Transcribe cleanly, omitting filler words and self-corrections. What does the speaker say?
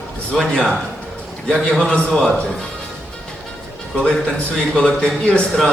Звання, як його назвати? Коли танцює колектив і естрада.